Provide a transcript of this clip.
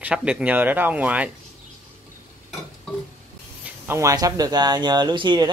Sắp được nhờ đó đó ông ngoại. Ông ngoại sắp được nhờ Lucy rồi đó.